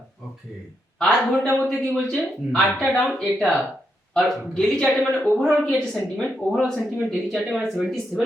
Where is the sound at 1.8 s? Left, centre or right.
Centre.